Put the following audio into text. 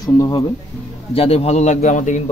সুন্দর হবে। যাদের ভালো লাগবে আমাদের।